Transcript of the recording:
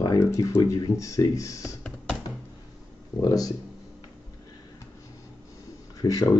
Raio aqui foi de 26. Agora sim. Fechar o